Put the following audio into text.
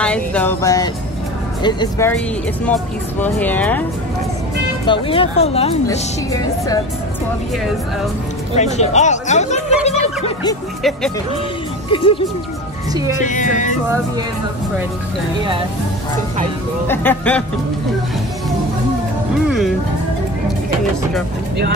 Nice though, but it's more peaceful here. But we here for lunch. Cheers to 12 years of friendship. Oh, I was Cheers to 12 years of friendship. Yes. Since high school. It's dropping.